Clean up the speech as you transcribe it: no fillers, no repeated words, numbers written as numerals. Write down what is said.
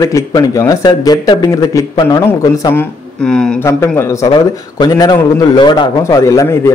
Click பண்ணிக்கோங்க. Sir get அப்படிங்கிறத click பண்ணோன்னா உங்களுக்கு வந்து சம்டைம் அதாவது கொஞ்ச நேரம் உங்களுக்கு வந்து லோட் ஆகும். ஸோ அது எல்லாமே இது.